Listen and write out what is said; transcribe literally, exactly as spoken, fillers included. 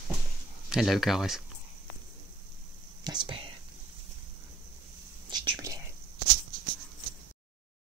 Hello guys. That's bad. Stupid hat.